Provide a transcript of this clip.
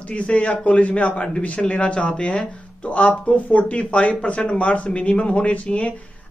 से या कॉलेज में आप एडमिशन लेना चाहते हैं तो आपको 45% मार्क्स मिनिमम होने चाहिए।